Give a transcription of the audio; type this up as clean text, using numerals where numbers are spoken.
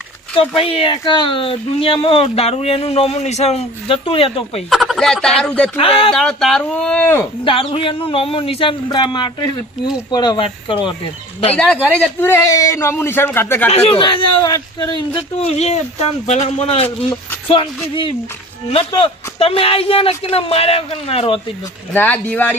તો પછી એક દુનિયામાં દારૂડિયાનું નોમું નિશાન જતું રહેતો પછી. લે, તારું જતું રહે એક દાડો તારું. દારૂડિયાનું નોમું નિશાન માટે પીવું પડે, વાત કરો તે. એ દાડો ઘરે જતું રહે એ નોમું નિશાન કાઢતા કાઢતા તો. કશું ના જાવ, વાત કરો એમ જતું છે તાન ભલા મને શાંતિથી ન તો તમે આવી ગયા ને કે ના માર્યા વગર ના રોતી જ નથી. ના દિવાળી.